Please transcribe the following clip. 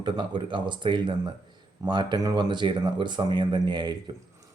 ഒരു അവസ്ഥയിൽ നിന്ന് മാറ്റങ്ങൾ വന്നു ചേരുന്ന ഒരു സമയം തന്നെയായിരിക്കും.